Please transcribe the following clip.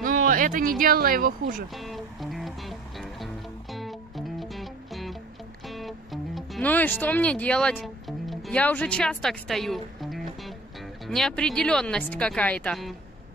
Но это не делало его хуже. Ну и что мне делать? Я уже час так стою. Неопределенность какая-то.